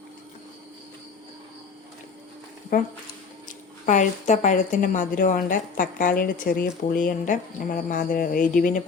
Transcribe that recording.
അപ്പം പഴുത്ത പഴത്തിന്റെ മധുരമുണ്ട്, തക്കാളിയുടെ ചെറിയ പുളിയുണ്ട്, നമ്മുടെ മധുര എരിവിന്.